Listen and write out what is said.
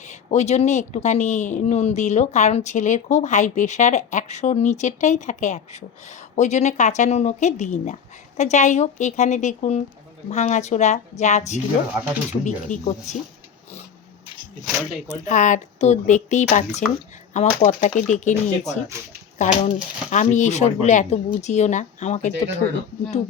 ওই জন্যে একটুখানি নুন দিল, কারণ ছেলের খুব হাই প্রেশার, 100 নিচেরটাই থাকে 100, ওই জন্যে কাঁচা নুন ওকে দিই না। তা যাই হোক, এখানে দেখুন ভাঙাচোরা যা ছিল কিছু বিক্রি করছি। আর তো দেখতেই পাচ্ছেন আমার কর্তাকে ডেকে নিয়েছি, কারণ আমি এইসবগুলো এত বুঝিও না, আমাকে তো।